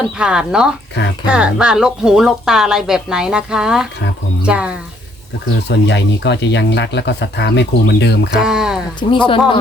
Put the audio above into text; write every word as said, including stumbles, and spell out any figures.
ผ่านเนาะ ครับผม ถ้าว่าลกหูลกตาอะไรแบบไหนนะคะ ครับผม จ้า ก็คือส่วนใหญ่นี้ก็จะยังรักและก็ศรัทธาแม่ครูเหมือนเดิมครับ จ้า จะมีส่วน พ่อ